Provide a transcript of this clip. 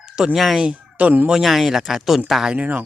ต้นใหญ่ ต้นบ่ใหญ่ แล้วก็ต้นตายเนาะพี่น้อง